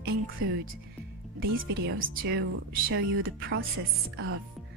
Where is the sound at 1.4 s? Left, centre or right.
Right.